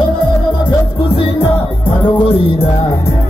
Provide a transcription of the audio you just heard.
Magetsi kusina vanongorira.